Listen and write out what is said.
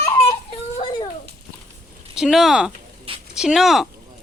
Chinnu Chinnu.